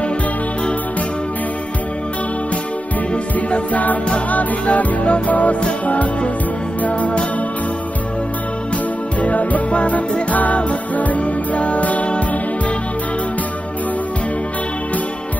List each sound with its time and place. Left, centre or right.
3.3 s music: left
9.2 s music: left